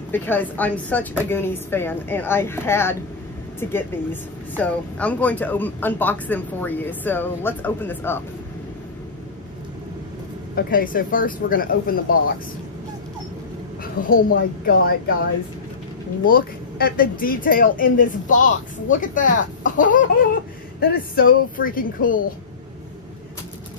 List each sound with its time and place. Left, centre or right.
0.1 s speech: centre
10.5 s speech: left
14.0 s speech: left
16.3 s speech: left